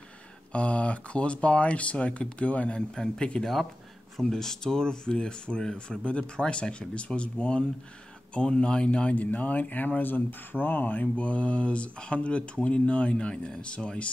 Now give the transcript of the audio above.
close by, so I could go and pick it up from the store for a better price. Actually, this was $109.99. Amazon Prime was $129.99. So I